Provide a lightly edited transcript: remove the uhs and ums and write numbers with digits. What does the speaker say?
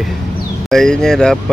Akhirnya dapat.